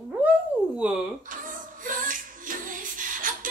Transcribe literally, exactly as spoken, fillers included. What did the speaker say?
Woo!